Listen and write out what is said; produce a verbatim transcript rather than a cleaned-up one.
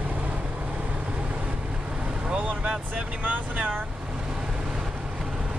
Rolling about seventy miles an hour.